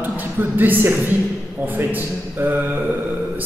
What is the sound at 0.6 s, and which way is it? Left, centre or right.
Speech, right.